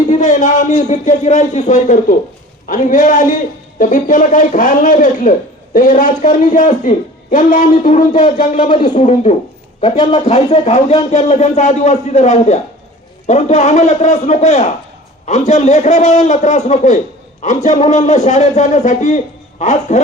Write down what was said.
तिथे आहे ना, आम्ही बिबट्याची राहायची सोय करतो आणि वेळ आली तर बिबट्याला काही खायला नाही भेटलं तर हे राजकारणी जे असतील त्यांना आम्ही तोडून त्या जंगलामध्ये सोडून देऊ का? त्यांना खायचं खाऊ द्या आणि त्यांना त्यांचा आदिवासी तिथे राहू द्या, परंतु आम्हाला त्रास नकोय हा. आमच्या लेकरा बाळांना त्रास नकोय. आमच्या मुलांना शाळेत जाण्यासाठी आज खरं.